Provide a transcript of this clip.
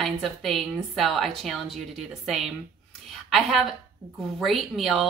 Kinds of things, so I challenge you to do the same. I have great meals.